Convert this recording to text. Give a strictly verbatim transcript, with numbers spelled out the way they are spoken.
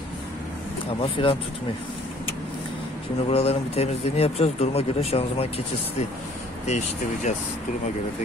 Ama fren tutmuyor. Şimdi buraların bir temizliğini yapacağız. Duruma göre şanzıman keçesi değiştireceğiz. Duruma göre.